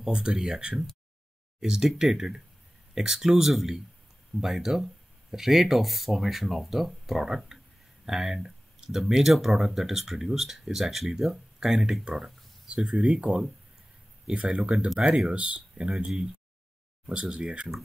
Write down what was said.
of the reaction is dictated exclusively by the rate of formation of the product, and the major product that is produced is actually the kinetic product. So if you recall, if I look at the barriers, energy versus reaction